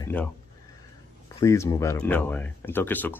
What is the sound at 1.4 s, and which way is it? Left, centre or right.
Speech, centre.